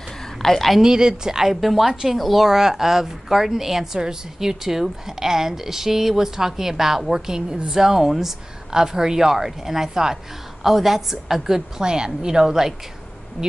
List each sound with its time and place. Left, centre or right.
0.4 s a woman's voice: centre
0.7 s a woman's voice: centre
7.5 s a woman's voice: right
7.8 s a woman's voice: centre
11.8 s a woman's voice: right